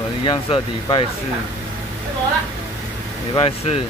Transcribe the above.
一样设礼拜四，礼拜四。